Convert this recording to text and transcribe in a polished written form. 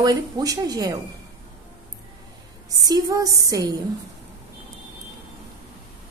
Ele puxa gel. Se você